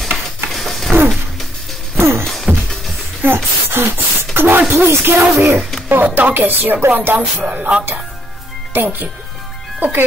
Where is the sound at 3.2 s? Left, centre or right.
Right.